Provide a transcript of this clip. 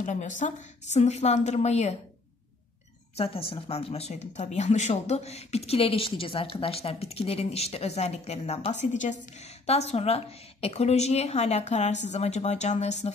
Hatırlamıyorsam sınıflandırmayı, zaten sınıflandırma söyledim tabii, yanlış oldu. Bitkileri işleyeceğiz arkadaşlar. Bitkilerin işte özelliklerinden bahsedeceğiz. Daha sonra ekolojiyi hala kararsızım. Acaba canlıları